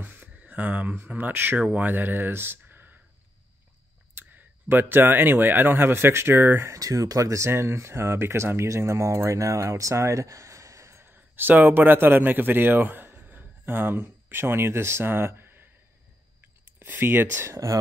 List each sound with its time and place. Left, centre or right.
0.0 s a sound: right
0.4 s speech: right
4.1 s speech: right
6.7 s speech: right
11.1 s speech: right
16.8 s speech: right